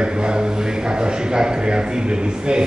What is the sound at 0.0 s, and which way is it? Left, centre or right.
A man's voice, right.